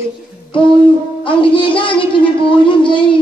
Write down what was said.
پویو انگریزانی کہ میں بولیم زئی۔